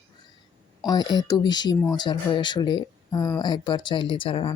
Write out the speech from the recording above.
এত বেশি মজার হয় আসলে, একবার চাইলে যারা।